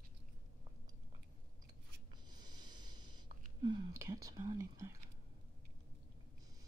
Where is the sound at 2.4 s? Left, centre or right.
Centre.